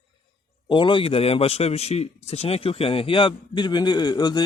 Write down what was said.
Oğula gider yani, başka bir şey seçenek yok yani. Ya birbirini öldürecek.